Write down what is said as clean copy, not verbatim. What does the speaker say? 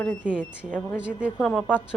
দিয়েছি। এবং এই যে দেখুন আমার 5